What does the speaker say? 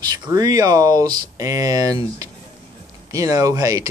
Screw y'alls, and, you know, hey, to